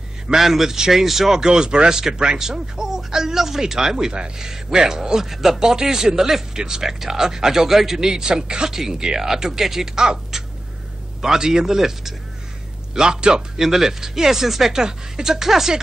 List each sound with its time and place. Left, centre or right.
0.3 s a man's voice: centre